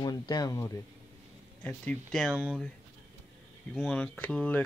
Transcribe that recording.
Want to download it. After you download it, you want to click.